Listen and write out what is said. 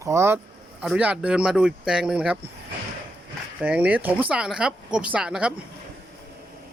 ขออนุญาตเดินมาดูอีกแปลงหนึ่งนะครับ แปลงนี้ถมสระนะครับ กบสระนะครับ